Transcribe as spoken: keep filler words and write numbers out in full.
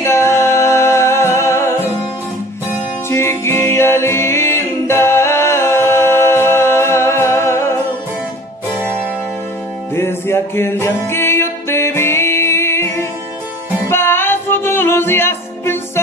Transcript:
Chiquilla linda. Desde aquel día que yo te vi, paso todos los días pensando.